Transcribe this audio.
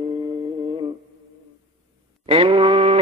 إني.